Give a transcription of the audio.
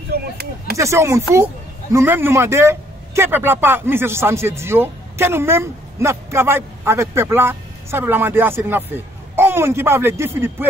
Misye se yon moun fou, nou menm nou mande ke pèp la pa mize sou sa misye di yo, ke nou menm n ap travay avèk pèp la, sa pèp la mande a se li n ap fè. On moun ki pa vle Guy Philippe.